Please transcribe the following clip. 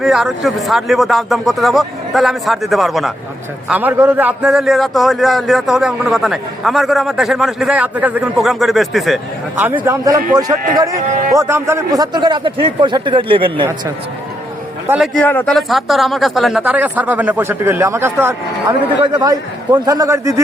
আরো একটু ছাড় নিবো, দাম দাম করতে যাবো, তাহলে আমি ছাড় দিতে পারবো না। আমার গরু যে আপনাদের নিয়ে যেতে হবে এমন কোনো কথা নাই। আমার গরু আমার দেশের মানুষ নিয়ে যায়, আপনার কাছে দেখবেন প্রোগ্রাম করে বেচতেছে। আমি দাম চাইলাম 65 করি, ও দাম চাইলাম 75 করে, আপনি ঠিক 65 করে নেবেন না। আচ্ছা আচ্ছা। তাহলে কি হলো? তাহলে ছাড় তো আর আমার কাছে পেলেন না, তার কাছে ছাড় পাবেন না 65 করলে। আমার কাছে তো আর আমি যদি কই যে ভাই 55 করে দিয়ে।